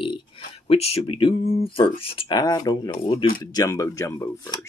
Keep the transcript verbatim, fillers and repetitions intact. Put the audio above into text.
Which should we do first? I don't know. We'll do the jumbo jumbo first.